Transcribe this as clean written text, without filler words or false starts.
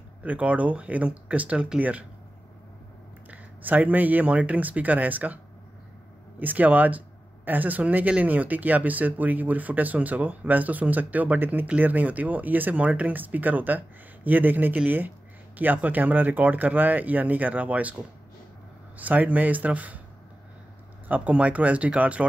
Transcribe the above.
Record हो एकदम crystal clear. Side में ये मॉनिटरिंग स्पीकर है इसका। इसकी आवाज़ ऐसे सुनने के लिए नहीं होती कि आप इससे पूरी की पूरी फुटेज सुन सको, वैसे तो सुन सकते हो बट इतनी क्लियर नहीं होती वो। ये सिर्फ मॉनिटरिंग स्पीकर होता है ये देखने के लिए कि आपका कैमरा रिकॉर्ड कर रहा है या नहीं कर रहा वॉइस को। साइड में इस तरफ आपको micro SD card slot.